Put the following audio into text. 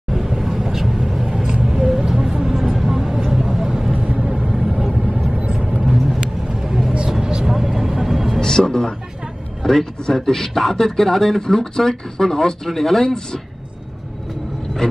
So, an der rechten Seite startet gerade ein Flugzeug von Austrian Airlines. Ein